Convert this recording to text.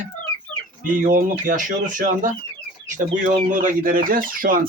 Bir yoğunluk yaşıyoruz şu anda. İşte bu yoğunluğu da gidereceğiz. Şu an.